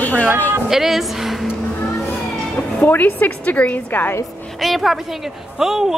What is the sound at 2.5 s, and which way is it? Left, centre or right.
Speech, left.